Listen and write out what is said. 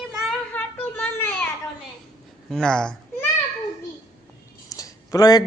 મારા હાટુ મનાયા તને. ના. ના પૂજી. પેલો એક.